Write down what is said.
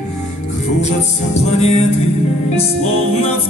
Кружатся планеты, словно в